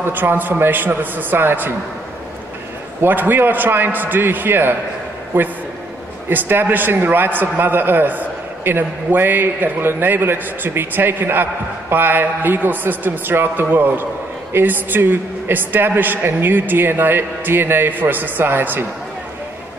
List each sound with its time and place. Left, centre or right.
0.0 s a man's voice: right
3.0 s a man's voice: right